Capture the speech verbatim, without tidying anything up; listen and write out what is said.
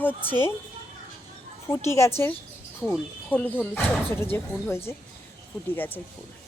হচ্ছে ফুটি গাছের ফুল, হলুদ হলুদ ছোট ছোট যে ফুল হয়েছে, ফুটি গাছের ফুল।